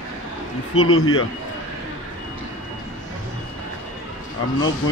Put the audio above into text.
You follow here. I'm not going.